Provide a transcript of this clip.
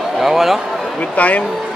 Gawa no? With time.